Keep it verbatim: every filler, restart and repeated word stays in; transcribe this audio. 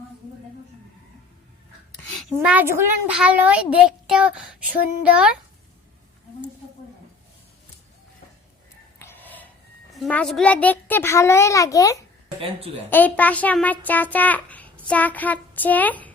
মাছগুলো ভালোই, দেখতেও সুন্দর। মাছগুলো দেখতে ভালোই লাগে। এই পাশে আমার চাচা চা খাচ্ছে।